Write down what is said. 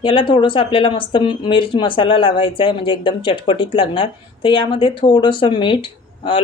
याला थोडंसं आपल्याला मस्त मिर्च मसाला लावायचा आहे, म्हणजे एकदम चटपटीत लागणार. तर यामध्ये थोडंसं मीठ.